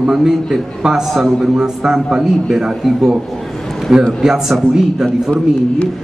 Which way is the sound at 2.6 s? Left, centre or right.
Centre.